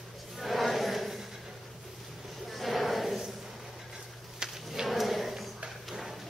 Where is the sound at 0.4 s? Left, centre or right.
Centre.